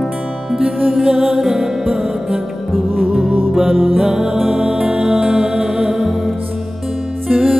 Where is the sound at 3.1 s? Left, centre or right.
Centre.